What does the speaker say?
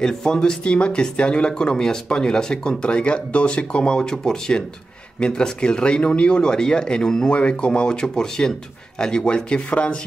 El fondo estima que este año la economía española se contraiga 12,8%, mientras que el Reino Unido lo haría en un 9,8%, al igual que Francia.